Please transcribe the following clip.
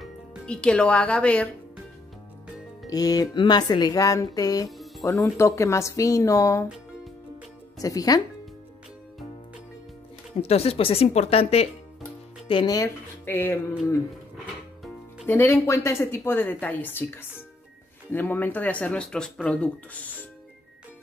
y que lo haga ver más elegante, con un toque más fino. ¿Se fijan? Entonces, pues es importante tener en cuenta ese tipo de detalles, chicas, en el momento de hacer nuestros productos.